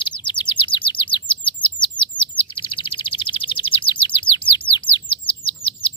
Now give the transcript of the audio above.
(no speech)